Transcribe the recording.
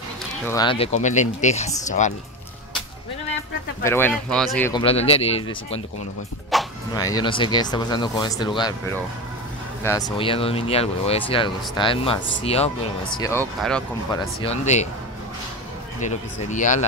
Tengo ganas de comer lentejas, chaval. Pero bueno, vamos a seguir comprando el diario y les cuento cómo nos fue. No, yo no sé qué está pasando con este lugar, pero la cebolla 2000 y algo, le voy a decir algo, está demasiado, pero demasiado caro a comparación de lo que sería